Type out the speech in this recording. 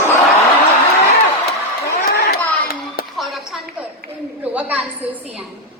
การคอร์รัปชันเกิดขึ้นหรือว่าการซื้อเสียง